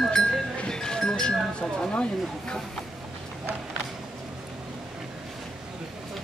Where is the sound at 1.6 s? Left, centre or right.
Left.